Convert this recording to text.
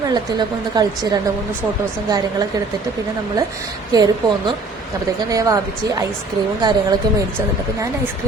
വെള്ളത്തിലൊക്കെ ഒന്ന് കളിച്ച് 2-3 ഫോട്ടോസും കാര്യങ്ങളൊക്കെ എടുത്തിട്ട് പിന്നെ നമ്മൾ കയറി പോന്നു. അപ്പോഴത്തേക്കും വാപ്പിച്ചി ഐസ്ക്രീമും കാര്യങ്ങളൊക്കെ മേടിച്ചു തന്നിട്ട്. അപ്പോൾ ഞാൻ ഐസ്ക്രീം